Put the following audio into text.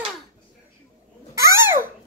Oh!